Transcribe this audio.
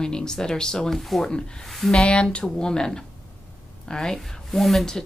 That are so important. Man to woman, all right? Woman to